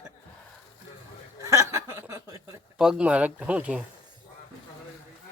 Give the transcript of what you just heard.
પગમાં રક્ત શું થયું?